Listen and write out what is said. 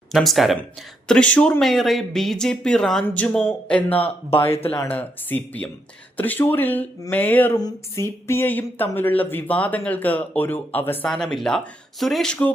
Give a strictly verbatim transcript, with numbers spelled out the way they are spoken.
നമസ്കാരം. Thrissur മേയറെ B J P റാഞ്ചുമോ എന്ന ഭയത്തിലാണ് C P M. തൃശൂരിൽ മേയറും സി പി ഐയും തമ്മിലുള്ള വിവാദങ്ങൾക്ക് ഒരു അവസാനമില്ല. സുരേഷ് ഗോപി.